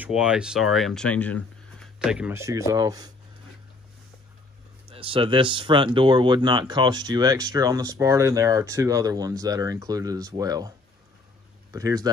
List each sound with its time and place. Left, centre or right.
0.0 s speech: centre
4.8 s speech: right
11.7 s speech: centre